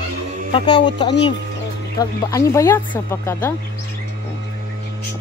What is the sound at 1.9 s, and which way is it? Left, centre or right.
Speech, centre.